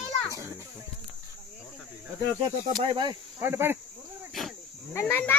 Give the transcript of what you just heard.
Okay okay తాత, bye bye, పండి పండి.